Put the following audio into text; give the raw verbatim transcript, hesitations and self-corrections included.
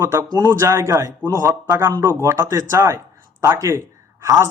কোনো জায়গায় কোনো হত্যাকাণ্ড ঘটাতে চায়, তাকে।